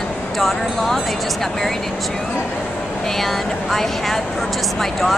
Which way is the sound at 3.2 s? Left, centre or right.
Centre.